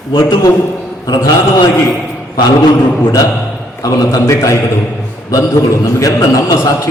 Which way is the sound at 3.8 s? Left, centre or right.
Left.